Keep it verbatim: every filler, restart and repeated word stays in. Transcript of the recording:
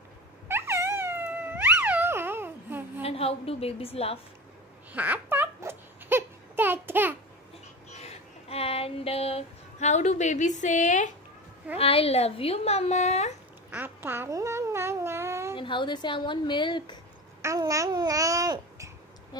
And how do babies laugh? And uh, how do babies say, I love you, mama? And how they say, I want milk?